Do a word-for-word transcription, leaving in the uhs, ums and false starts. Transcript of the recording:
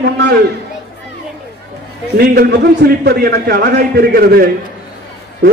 முன்னால் நீங்கள் முகம் சுளிப்பது எனக்கு அழகாய் தெரிகிறது.